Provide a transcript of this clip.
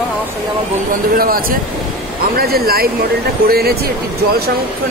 আমার সঙ্গে আমার বন্ধু বান্ধবীরাও আছে। আমরা যে লাইভ মডেলটা করে এনেছি, এটি জল সংরক্ষণ।